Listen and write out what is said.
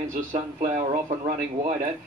Sunflower off and running wider.